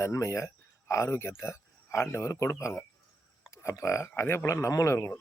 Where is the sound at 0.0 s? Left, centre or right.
Left.